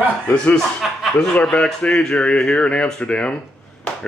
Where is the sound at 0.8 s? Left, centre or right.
Centre.